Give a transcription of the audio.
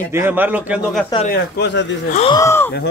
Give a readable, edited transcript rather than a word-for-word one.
Dije Marlon que él no gastara en esas cosas, dice. Mejor.